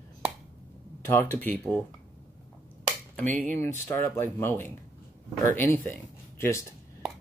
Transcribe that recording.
Talk to people. I mean, even start up like mowing or anything. Just